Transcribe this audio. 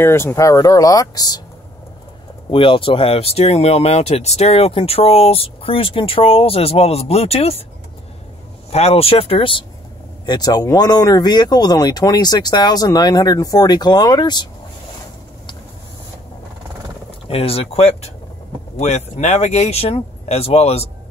Mirrors and power door locks. We also have steering wheel mounted stereo controls, cruise controls, as well as Bluetooth, paddle shifters. It's a one-owner vehicle with only 26,940 kilometers. It is equipped with navigation as well as